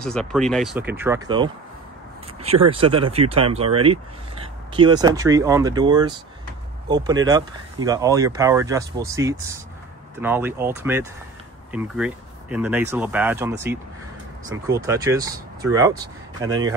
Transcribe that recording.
This is a pretty nice looking truck though. I'm sure I've said that a few times already. Keyless entry on the doors. Open it up. You got all your power adjustable seats. Denali Ultimate in green, in the nice little badge on the seat. Some cool touches throughout. And then you